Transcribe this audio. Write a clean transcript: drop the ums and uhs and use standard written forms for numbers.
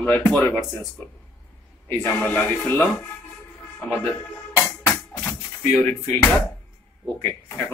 আমরা এর পরের বার চেঞ্জ করব। এই যে আমরা লাগিয়ে ফেললাম আমাদের পিওরইট ফিল্টার। ওকে, এখন।